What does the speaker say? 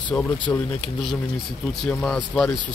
Se obraćali nekim državnim institucijama, stvari su